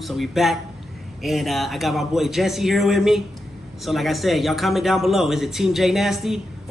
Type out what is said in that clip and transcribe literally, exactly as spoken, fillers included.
So we back, and uh, I got my boy Jesse here with me. So like I said, y'all comment down below. Is it Team J Nasty?